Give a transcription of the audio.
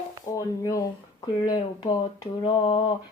안녕, 클레오파트라.